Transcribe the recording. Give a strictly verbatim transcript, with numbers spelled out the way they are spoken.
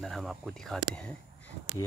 हम आपको दिखाते हैं। ये।